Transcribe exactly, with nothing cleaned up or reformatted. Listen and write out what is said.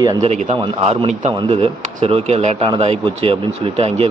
அஞ்சரைக்கு தான் வந்து ஆறு மணிக்கு தான் வந்தது. சரி ஓகே, லேட்டானது ஆகிப்போச்சு அப்படின்னு சொல்லிட்டு அங்கேயே.